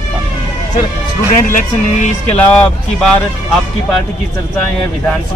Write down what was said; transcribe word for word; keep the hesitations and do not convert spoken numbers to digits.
Sir, student election नहीं, इसके अलावा आपकी बार आपकी पार्टी की चर्चाएं हैं विधानसभा।